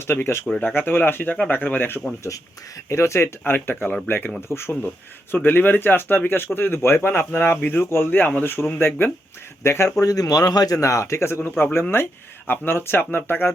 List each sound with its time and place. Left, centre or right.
0.0 s speech: left
2.9 s speech: left
9.6 s speech: left
10.0 s speech: left